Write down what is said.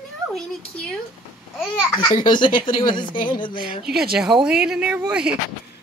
No, ain't he cute? There goes Anthony with his hand in there. You got your whole hand in there, boy?